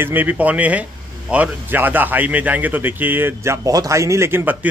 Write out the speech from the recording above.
में भी पौने हैं और ज़्यादा हाई में जाएंगे तो देखिए ये बहुत हाई नहीं, लेकिन 32।